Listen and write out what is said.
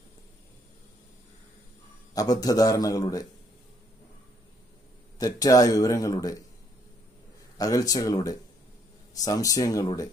അബദ്ധധാരണകളുടെ, തെറ്റായ വിവരങ്ങളുടെ, അകൽച്ചകളുടെ, സംശയങ്ങളുടെ.